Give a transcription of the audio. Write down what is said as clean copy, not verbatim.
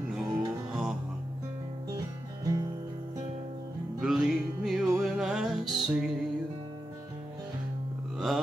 No harm. Believe me when I say to you,